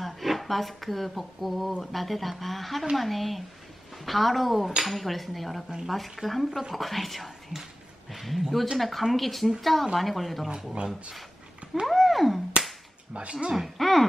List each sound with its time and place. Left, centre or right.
0.0 s speech: centre
11.8 s a sound: centre
13.3 s speech: centre
13.6 s speech: centre